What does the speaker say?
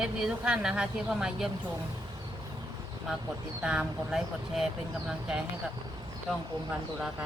FC ทุกท่านนะคะ ที่เข้ามาเยี่ยมชม มากดติดตามกดไลค์กดแชร์เป็นกำลังใจให้กับช่องคมพันตุลาการ